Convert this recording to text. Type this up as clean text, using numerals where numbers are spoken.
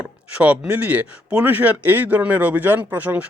সব মিলিয়ে পুলিশের এই ধরনের অভিযান প্রশংসা।